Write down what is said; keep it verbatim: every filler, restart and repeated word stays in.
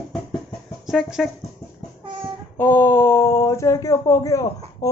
Sek, sek. Oh, Jackie, oh, pogi, oh.